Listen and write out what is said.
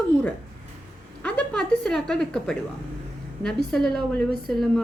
முறை. அதை பார்த்து சிலாக்கள் வைக்கப்படுவாங்க. நபி ஸல்லல்லாஹு அலைஹி வஸல்லம்.